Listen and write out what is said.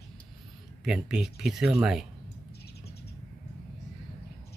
เปลี่ยนปีกผีเสื้อใหม่